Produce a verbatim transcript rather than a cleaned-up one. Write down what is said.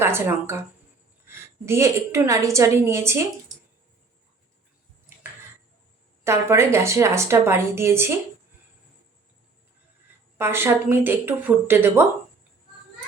কাঁচা লঙ্কা দিয়ে একটু নাড়িয়ে চাড়িয়ে নিয়েছি। তারপরে গ্যাসের আঁচটা বাড়িয়ে দিয়েছি। পাঁচ সাত মিনিট একটু ফুটতে দেবো।